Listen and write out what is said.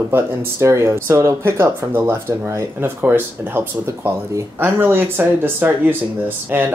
but in stereo, so it'll pick up from the left and right, and of course, it helps with the quality. I'm really excited to start using this, and